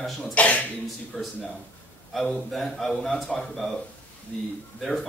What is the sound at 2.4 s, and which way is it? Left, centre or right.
A man's voice, centre.